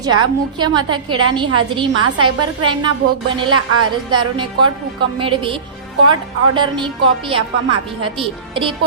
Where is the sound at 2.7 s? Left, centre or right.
Centre.